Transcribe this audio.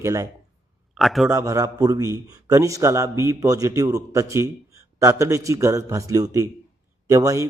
केलाय. आठवडाभरापूर्वी कनिष्काला बी पॉझिटिव्ह रक्ताची तातडीची गरज भासली होती. तेव्हाही.